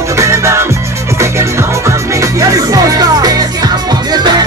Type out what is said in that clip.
La risposta!